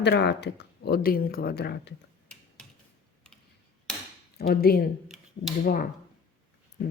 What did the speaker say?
Квадратик, один квадратик. 1, 2.